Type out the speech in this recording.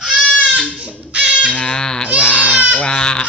Wah, wah, wah.